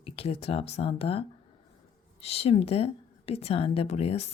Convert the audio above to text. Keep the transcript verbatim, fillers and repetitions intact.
İkili trabzanda. Şimdi bir tane de buraya.